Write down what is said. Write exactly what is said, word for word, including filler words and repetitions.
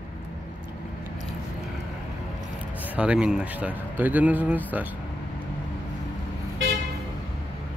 Sarı minnoşlar. Duydunuz mu kızlar?